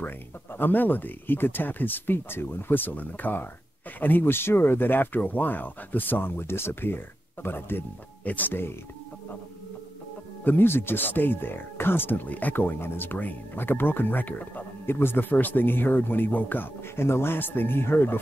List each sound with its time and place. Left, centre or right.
0.6 s speech: left
8.2 s speech: left
10.4 s speech: left
14.9 s speech: left